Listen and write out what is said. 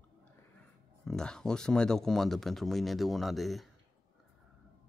Da, o să mai dau comandă pentru mâine de una de.